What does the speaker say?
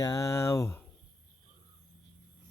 าว